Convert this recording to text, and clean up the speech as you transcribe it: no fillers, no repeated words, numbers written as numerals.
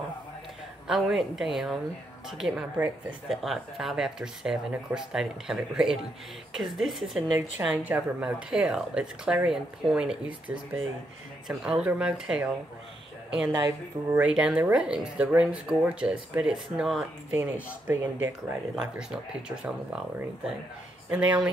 I went down to get my breakfast at like 5 after 7. Of course, they didn't have it ready because this is a new changeover motel. It's Clarion Pointe. It used to be some older motel, and they've redone the rooms. The room's gorgeous, but it's not finished being decorated. Like there's not pictures on the wall or anything. And they only